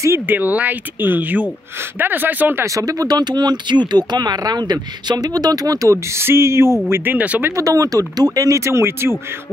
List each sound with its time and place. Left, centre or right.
0.3 s speech: right
2.6 s speech: right
6.9 s speech: right
7.5 s speech: right